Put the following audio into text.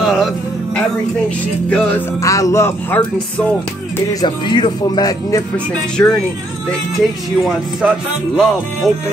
Love everything she does. I love heart and soul. It is a beautiful, magnificent journey that takes you on such love, hope,